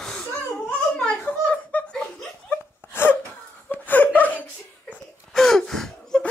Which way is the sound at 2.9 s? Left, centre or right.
Left.